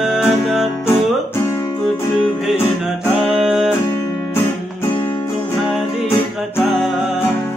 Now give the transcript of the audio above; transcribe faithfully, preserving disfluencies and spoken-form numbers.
तो कुछ भी न था, तुम्हारी खता।